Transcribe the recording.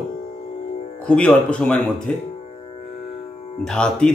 খুবই অল্প সময়ের মধ্যে ধাতি।